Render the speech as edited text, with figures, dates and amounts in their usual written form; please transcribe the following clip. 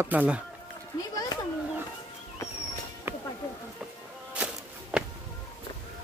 आपणाला. मी बघत.